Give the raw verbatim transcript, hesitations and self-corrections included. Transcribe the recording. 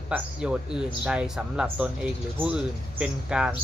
ประโยชน์อื่นใดสำหรับตนเองหรือผู้อื่น เป็นการ